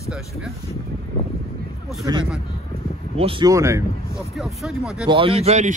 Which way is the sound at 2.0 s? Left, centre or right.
Centre.